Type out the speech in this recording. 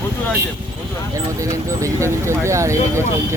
এর মধ্যে কিন্তু ভেজিটেবিল চলছে, আর এইদিকে চলছে।